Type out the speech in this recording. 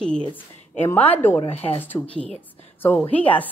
Kids, and my daughter has 2 kids. So he got